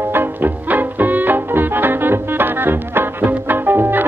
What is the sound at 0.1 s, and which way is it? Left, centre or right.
Music, right.